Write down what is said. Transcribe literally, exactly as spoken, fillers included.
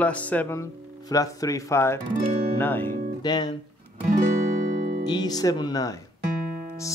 Flat seven, flat three, five, nine, then E seven, nine.